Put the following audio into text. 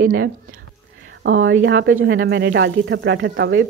लेना है। और यहाँ पे जो है ना मैंने डाल दिया था पराठा तवे।